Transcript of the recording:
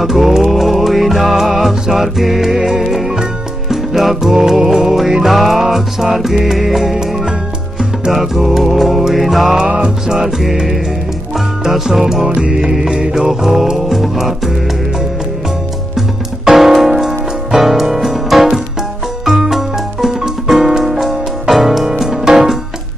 Dago inak sarge, dago inak sarge, dago inak sarge, da songoni doho hape.